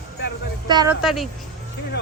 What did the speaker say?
13 তারিখ।